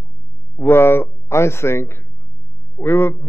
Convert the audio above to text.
Well, I think we were.